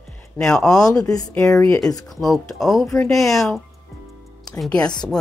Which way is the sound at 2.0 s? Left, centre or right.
Centre.